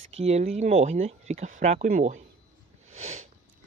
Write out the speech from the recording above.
Que ele morre, né? Fica fraco e morre.